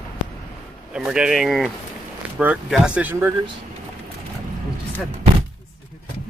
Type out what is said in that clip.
And we're getting gas station burgers? We just had.